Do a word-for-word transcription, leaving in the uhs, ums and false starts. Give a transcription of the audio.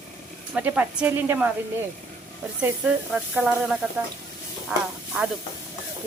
മറ്റേ പച്ചല്ലിന്റെ മാവില്ലേ, ഒരു size red colour കണക്കത്തെ, ആ അതും.